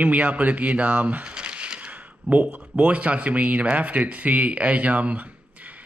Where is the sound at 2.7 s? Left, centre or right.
Right.